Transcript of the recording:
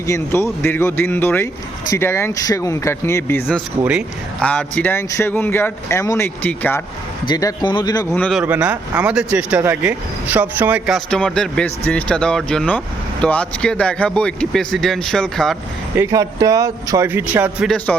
কিন্তু দীর্ঘদিন ধরেই চিটাগাং সেগুন কাঠ নিয়ে বিজনেস করি। আর চিটাগাং সেগুন কাঠ এমন একটি কাঠ যেটা কোনোদিনও ঘুণে ধরবে না। আমাদের চেষ্টা থাকে সবসময় কাস্টমারদের বেস্ট জিনিসটা দেওয়ার জন্য। তো আজকে দেখাবো একটি প্রেসিডেন্সিয়াল খাট। এই খাটটা 6 ফিট 7 ফিটের।